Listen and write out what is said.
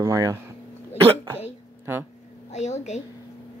Mario. Are you okay? Huh? Are you okay?